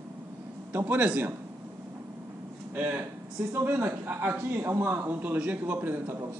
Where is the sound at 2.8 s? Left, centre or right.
Right.